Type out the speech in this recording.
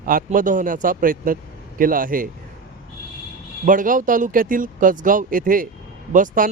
आत्मदहनाचा प्रयत्न केला आहे. भडगाव तालुक्यातील कजगाव येथे बसस्थानक.